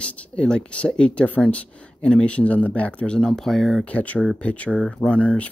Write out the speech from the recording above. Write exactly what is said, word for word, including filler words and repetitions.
Like eight different animations on the back. There's an umpire, catcher, pitcher, runners,